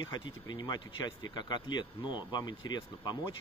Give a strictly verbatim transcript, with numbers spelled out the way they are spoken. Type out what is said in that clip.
Хотите принимать участие как атлет, но вам интересно помочь.